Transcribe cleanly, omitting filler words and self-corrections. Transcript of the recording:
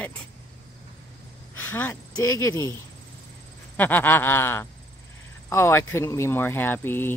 Hot diggity. Oh, I couldn't be more happy.